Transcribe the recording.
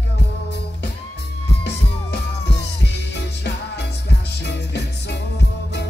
Go. So while the stage lights flashing, it's over.